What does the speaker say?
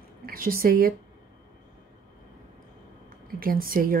As you say it, again, say your